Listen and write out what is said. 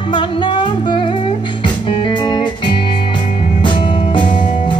My number.